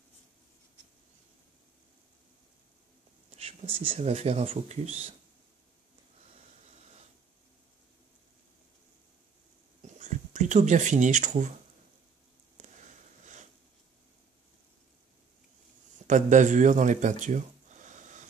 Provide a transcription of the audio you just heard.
Je sais pas si ça va faire un focus. Plutôt bien fini, je trouve. Pas de bavure dans les peintures.